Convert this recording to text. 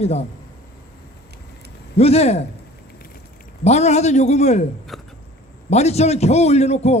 요새 10,000원 하던 요금을 12,000원 겨우 올려놓고.